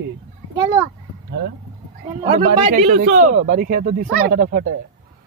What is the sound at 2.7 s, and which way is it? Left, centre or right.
Speech, right.